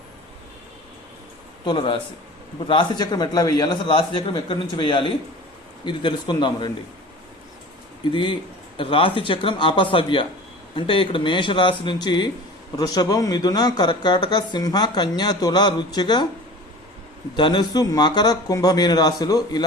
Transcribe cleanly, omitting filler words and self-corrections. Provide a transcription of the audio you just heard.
తులరాశి. ఇప్పుడు రాశి చక్రం ఎట్లా వేయాలి, అసలు రాశి చక్రం ఎక్కడి నుంచి వేయాలి, ఇది తెలుసుకుందాం రండి. ఇది రాశి చక్రం అపసవ్య అంటే ఇక్కడ మేషరాశి నుంచి వృషభం, మిథున, కర్కాటక, సింహ, కన్యా, తుల, వృశ్చిక, ధనుసు, మకర, కుంభ, మీన రాశులు ఇలా.